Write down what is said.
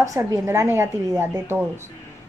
Absorbiendo la negatividad de todos.